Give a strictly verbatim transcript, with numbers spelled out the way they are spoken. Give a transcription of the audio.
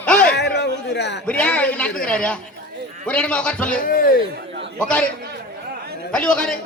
ஏய், ஆயிரம் ரூபா கொடுக்குறேன். பிரியா இங்க நடந்துக்கிறாரு. ஒரு இடமா உட்கார சொல்லு. உட்காரு, தள்ளி உட்காரு.